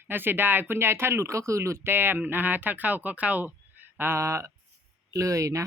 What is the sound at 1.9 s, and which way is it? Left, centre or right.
Speech, right.